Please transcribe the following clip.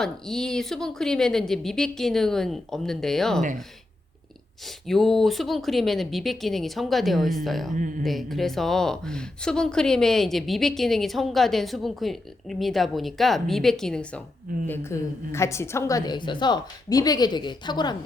이 수분크림에는 이제 미백 기능은 없는데요. 네. 요 수분크림에는 미백 기능이 첨가되어 있어요. 네, 그래서 수분크림에 이제 미백 기능이 첨가된 수분크림이다 보니까 미백 기능성, 네, 그 같이 첨가되어 있어서 미백에 되게 탁월합니다.